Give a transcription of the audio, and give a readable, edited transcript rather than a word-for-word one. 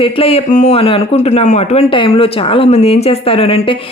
Settle అయ్యాము అని అనుకుంటున్నాము. అటువంటి టైంలో చాలామంది ఏం చేస్తారు అని అంటే